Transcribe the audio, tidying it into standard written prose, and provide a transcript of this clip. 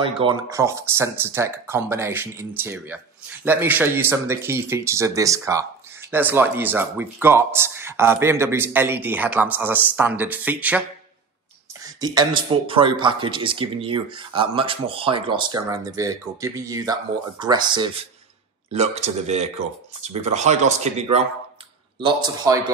Trigon Cloth Sensatec combination interior. Let me show you some of the key features of this car. Let's light these up. We've got BMW's LED headlamps as a standard feature. The M Sport Pro package is giving you much more high gloss going around the vehicle, giving you that more aggressive look to the vehicle. So we've got a high gloss kidney grille, lots of high gloss.